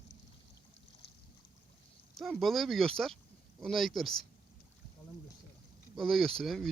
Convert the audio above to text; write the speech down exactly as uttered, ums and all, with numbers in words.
Tamam, balığı bir göster. Onu ayıklarız. Balığı mı gösterelim? Balığı gösterelim.